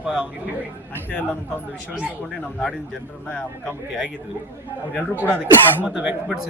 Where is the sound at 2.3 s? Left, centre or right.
Centre.